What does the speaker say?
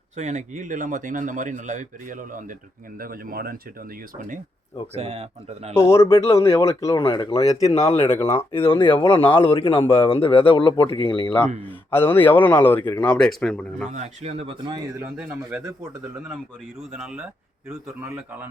So எனக்கு yield எல்லாம் பார்த்தீங்கன்னா இந்த மாதிரி நல்லாவே பெரிய அளவில் வந்துட்டு இருக்குங்க. இந்த கொஞ்சம் மாடர்ன் ஷீட் வந்து யூஸ் பண்ணி பண்ணுறதுனால. இப்போ ஒரு பெட்டில் வந்து எவ்வளோ கிலோ நான் எடுக்கலாம், எத்தனை நாளில் எடுக்கலாம், இது வந்து எவ்வளோ நாள் வரைக்கும் நம்ம வந்து விதை உள்ளே போட்டிருக்கீங்க இல்லைங்களா, அது வந்து எவ்வளோ நாள் வரைக்கும் இருக்கு, நான் அப்படியே எக்ஸ்பிளைன் பண்ணுங்கண்ணா. ஆக்சுவலி வந்து பார்த்தோம்னா இதில் வந்து நம்ம விதை போட்டதுலேருந்து நமக்கு ஒரு 20 நாளில் 21 நாளில் காளான்.